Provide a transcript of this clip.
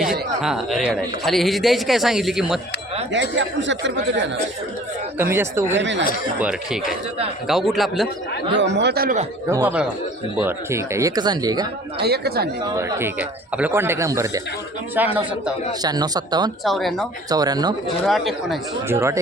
हां, रेड आहे खाली. ह्याची द्यायची काय सांगितली किंमत? द्यायची आपण 70 पत्र देणार. कमी जास्त वगैरे? कमी नाही. बरं, ठीक आहे. गाव कुठलं आपलं? मोहोळ तालुका, ढोबाबळगाव. बरं, ठीक आहे. एकच आणली आहे का? हा, एकच आणली. बरं, ठीक आहे. आपला कॉन्टॅक्ट नंबर द्या. 9657. 9657. 94. 94. 0879. 08.